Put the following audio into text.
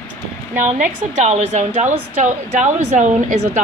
Now next to Dollar Zone. Dollar Zone is a